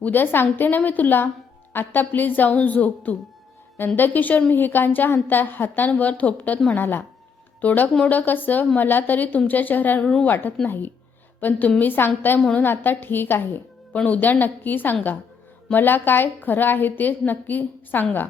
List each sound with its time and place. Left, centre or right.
0.0 s a woman's voice: left
10.0 s a woman's voice: centre
10.2 s a woman's voice: left
13.9 s a woman's voice: left